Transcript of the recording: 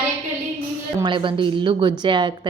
ಮಳೆ ಬಂದು ಇಲ್ಲೂ ಗೊಜ್ಜೆ ಆಗ್ತಾ.